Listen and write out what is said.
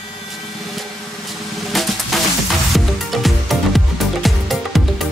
(no speech)